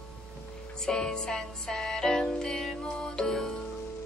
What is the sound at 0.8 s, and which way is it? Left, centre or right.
Music, centre.